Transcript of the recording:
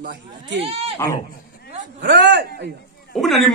Alors o bɛ na ni.